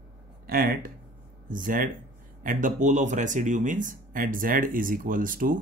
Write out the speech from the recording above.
At z, at the pole of residue means at z is equals to